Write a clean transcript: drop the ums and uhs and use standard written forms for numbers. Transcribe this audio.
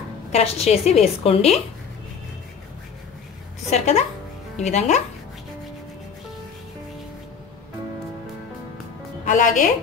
Crush చేసి వేసుకోండి. చూసారు కదా, ఈ విధంగా. అలాగే.